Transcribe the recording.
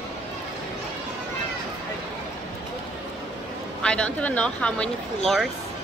I don't even know how many floors.